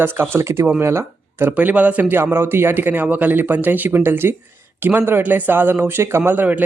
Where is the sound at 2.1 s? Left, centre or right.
Right.